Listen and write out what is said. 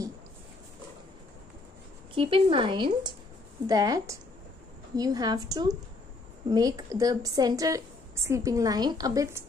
Keep in mind that you have to make the center sleeping line a bit